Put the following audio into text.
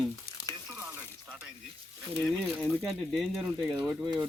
చేస్తారు, already start అయింది. మరి ఇది ఎందుకంటే డేంజర్ ఉంటాయి కదా, ఒకటి పోయి ఒకటి.